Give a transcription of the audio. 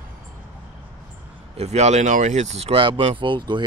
If y'all ain't already hit subscribe button, folks, go ahead.